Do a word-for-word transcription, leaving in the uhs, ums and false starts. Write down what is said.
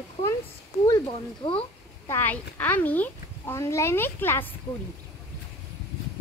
এখন স্কুল বন্ধ, তাই আমি অনলাইনে ক্লাস করি।